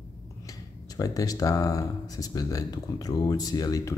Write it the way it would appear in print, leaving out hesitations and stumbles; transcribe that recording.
A gente vai testar a sensibilidade do controle, se a leitura.